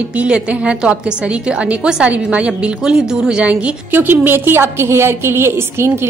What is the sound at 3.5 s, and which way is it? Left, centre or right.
A woman's voice, right.